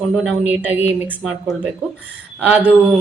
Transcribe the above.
ನಾವು ನೀಟಾಗಿ ಮಿಕ್ಸ್ ಮಾಡ್ಕೊಳ್ಬೇಕು ಅದು.